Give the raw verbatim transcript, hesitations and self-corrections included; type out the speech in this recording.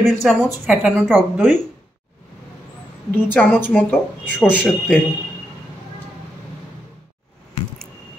Table চামচ ফেটানো টক দই, দু চামচ মতো সর্ষের তেল।